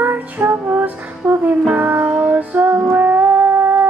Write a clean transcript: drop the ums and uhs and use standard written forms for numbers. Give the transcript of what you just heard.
Our troubles will be miles away.